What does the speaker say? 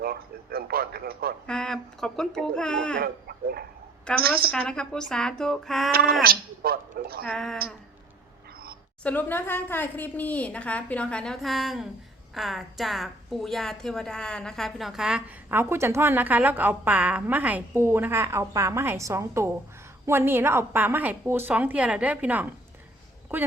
เนาะเจริญพร เจริญพร ค่ะ ขอบคุณปู่ค่ะ กราบนมัสการนะคะ ปู่ สาธุค่ะ พร ค่ะ สรุปแนวทางท้ายคลิปนี้นะคะ พี่น้องคะ แนวทางจากปู่ยาเทวดานะคะ พี่น้องคะ เอาครูจันทรนะคะ แล้วก็เอาปลามาให้ปู่นะคะ เอาปลามาให้สองตัว งวดนี้เราเอาปลามาให้ปู่สองเทื่อแล้วเด้อพี่น้อง